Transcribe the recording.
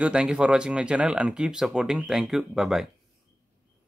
Thank you for watching my channel and keep supporting. Thank you. Bye bye.